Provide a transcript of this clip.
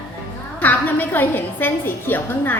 พับเนี่ยไม่เคยเห็นเส้นสีเขียวข้างใน